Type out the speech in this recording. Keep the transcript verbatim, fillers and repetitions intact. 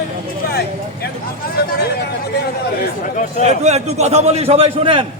একটু একটু কথা বলি, সবাই শুনেন।